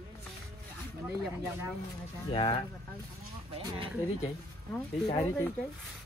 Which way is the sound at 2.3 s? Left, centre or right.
Centre.